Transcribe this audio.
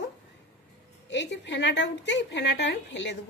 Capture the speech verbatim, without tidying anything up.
এই যে ফেনাটা উঠছে, এই ফেনাটা আমি ফেলে দেবো।